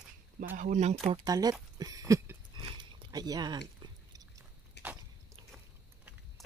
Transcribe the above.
Baho ng portalet. Ayan.